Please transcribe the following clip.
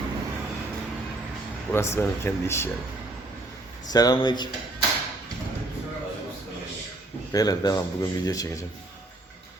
Burası benim kendi iş yerim. Selamünaleyküm. Beyler devam, bugün video çekeceğim.